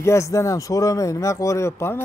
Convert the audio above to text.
Egasidan ham so'ramay nima qilib yuboryapman.